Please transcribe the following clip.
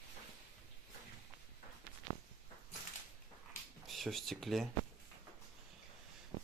Все в стекле.